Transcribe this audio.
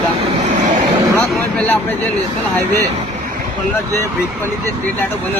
થોડા સમય પહેલાં આપણે જે નેશનલ હાઈવે પરના જે બ્રિજ પરની જે સ્ટ્રીટ લાઇટો બંધ.